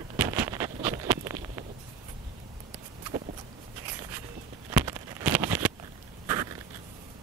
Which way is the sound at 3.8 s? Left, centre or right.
Centre.